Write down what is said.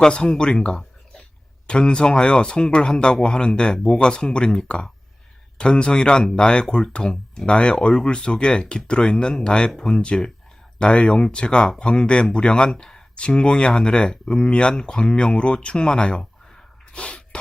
성불인가? 견성하여 성불한다고 하는데 뭐가 성불입니까? 견성이란 나의 골통, 나의 얼굴 속에 깃들어 있는 나의 본질, 나의 영체가 광대무량한 진공의 하늘에 은미한 광명으로 충만하여.